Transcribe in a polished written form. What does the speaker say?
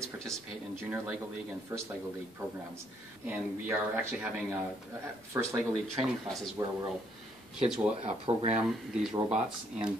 Participate in Junior LEGO League and First LEGO League programs. And we are actually having First LEGO League training classes where kids will program these robots and